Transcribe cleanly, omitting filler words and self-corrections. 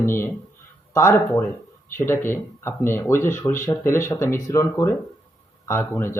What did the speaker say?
নিয়ে তারপরে সেটাকে আপনি ওই যে সরিষার তেলের সাথে মিশ্রণ করে আগুনে।